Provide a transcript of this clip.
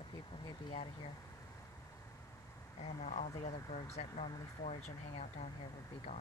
People, he'd be out of here. And all the other birds that normally forage and hang out down here would be gone.